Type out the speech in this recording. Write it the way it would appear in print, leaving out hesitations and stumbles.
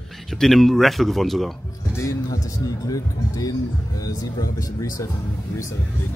Ich habe den im Raffle gewonnen sogar. Den hatte ich nie Glück und den Zebra habe ich im Resale von Reseller-Kollegen.